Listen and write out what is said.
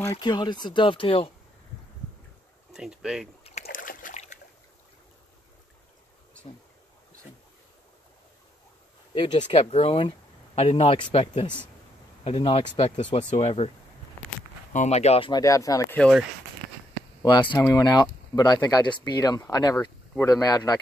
My God, it's a dovetail. Thing's big. It just kept growing. I did not expect this. I did not expect this whatsoever. Oh my gosh, my dad found a killer last time we went out, but I think I just beat him. I never would have imagined I could.